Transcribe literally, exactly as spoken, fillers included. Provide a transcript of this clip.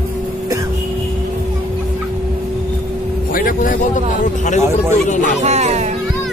ভয়টা কোথায় বলতো, কারোর ঘাড়ের উপর কেউ না। হ্যাঁ।